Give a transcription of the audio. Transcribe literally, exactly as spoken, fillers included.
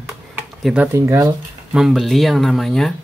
Kita tinggal membeli yang namanya.